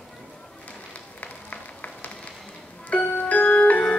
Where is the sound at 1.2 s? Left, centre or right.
Left.